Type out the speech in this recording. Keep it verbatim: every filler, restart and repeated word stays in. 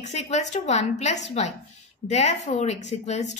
X equals to one plus y. Therefore, x equals